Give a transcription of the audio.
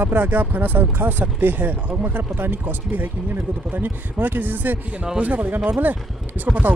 पर आके आप खाना खा सकते हैं। और मगर पता नहीं कॉस्टली है कि नहीं है, मेरे को तो पता नहीं, मगर किसी से पूछना पड़ेगा। नॉर्मल है, इसको पता होगा।